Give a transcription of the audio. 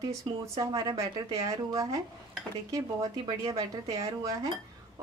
ही smooth सा हमारा batter तैयार हुआ है। ये देखिए बहुत ही बढ़िया बैटर तैयार हुआ है।